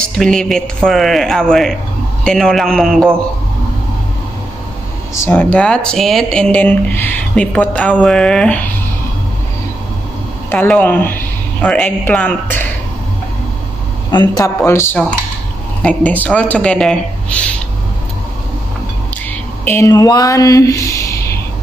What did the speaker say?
We leave it for our tinolang munggo. So that's it. And then we put our talong or eggplant on top also, like this, all together in one.